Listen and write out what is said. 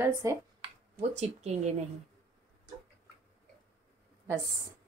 है वो चिपकेंगे नहीं। बस।